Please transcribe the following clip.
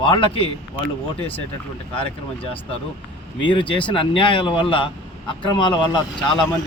వాళ్ళకి వాళ్ళు ఓటేసేటటువంటి కార్యక్రమం చేస్తారు. మీరు చేసిన అన్యాయాల వల్ల, అక్రమాల వల్ల చాలామంది.